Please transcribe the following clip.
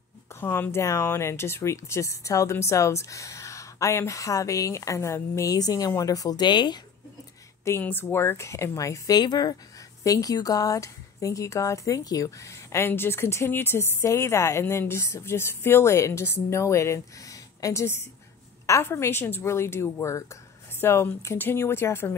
calm down and just tell themselves, I am having an amazing and wonderful day. Things work in my favor. Thank you, God. Thank you, God. Thank you. And just continue to say that, and then just feel it and just know it. And just affirmations really do work. So continue with your affirmations.